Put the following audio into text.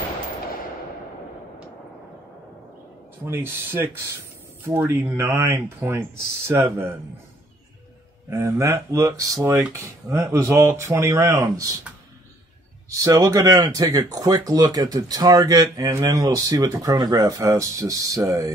2649.7. And that looks like that was all 20 rounds. So we'll go down and take a quick look at the target, and then we'll see what the chronograph has to say.